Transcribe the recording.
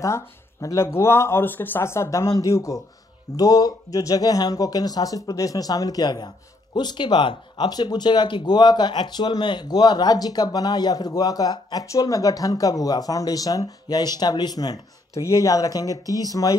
था, मतलब गोवा और उसके साथ साथ दमन दीव को, दो जो जगह हैं उनको केंद्र शासित प्रदेश में शामिल किया गया। उसके बाद आपसे पूछेगा कि गोवा का एक्चुअल में गोवा राज्य कब बना या फिर गोवा का एक्चुअल में गठन कब हुआ, फाउंडेशन या एस्टैब्लिशमेंट, तो ये याद रखेंगे 30 मई।